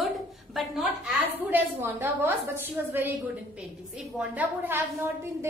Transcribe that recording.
But not as good as Wanda was, but she was very good in paintings. If Wanda would have not been